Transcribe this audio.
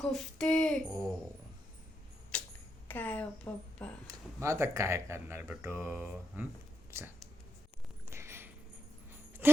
कोफ्ते. हो. काय हो पप्पा. मग आता काय करणार बेटो, हं? चल.